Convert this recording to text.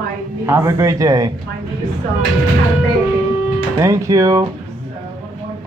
Have a great day. My niece had a baby. Thank you. So.